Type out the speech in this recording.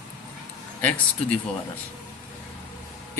X to the power R.